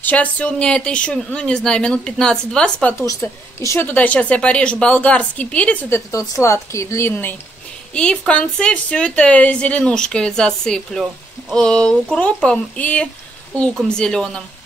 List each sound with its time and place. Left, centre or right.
0.0 s a woman's voice: centre
3.0 s speech: left
3.9 s a woman's voice: centre
5.9 s speech: left
7.1 s speech: left
7.9 s a woman's voice: centre